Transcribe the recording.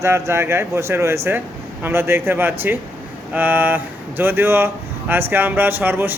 যার জায়গায় বসে রয়েছে আমরা দেখতে পাচ্ছি। যদিও আজকে আমরা।